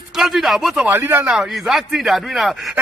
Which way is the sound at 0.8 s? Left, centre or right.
Right.